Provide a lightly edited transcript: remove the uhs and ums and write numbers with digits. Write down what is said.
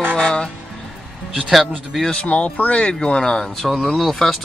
Just happens to be a small parade going on. So the little festival.